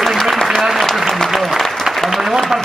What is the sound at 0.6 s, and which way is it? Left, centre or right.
A man's voice, centre.